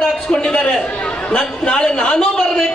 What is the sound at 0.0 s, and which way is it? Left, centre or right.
A man's voice, left.